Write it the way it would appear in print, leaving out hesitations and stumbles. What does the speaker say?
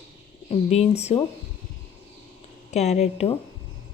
Beans, carrot.